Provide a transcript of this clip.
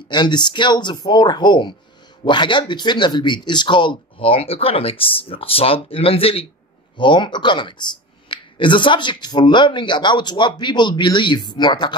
And skills for home، وحاجات بتفيدنا في البيت، is called home economics، الاقتصاد المنزلي، home economics is a subject for learning about what people believe، معتقدات.